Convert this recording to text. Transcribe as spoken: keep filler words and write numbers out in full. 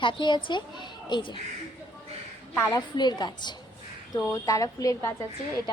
সাথে আছে এই যে তারা ফুলের গাছ। তো তারা ফুলের গাছ আছে এটা।